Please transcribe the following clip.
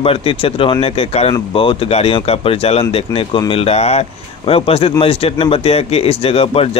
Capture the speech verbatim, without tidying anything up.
सीमावर्ती क्षेत्र होने के कारण बहुत गाड़ियों का परिचालन देखने को मिल रहा है। वहीं उपस्थित मजिस्ट्रेट ने बताया कि इस जगह पर।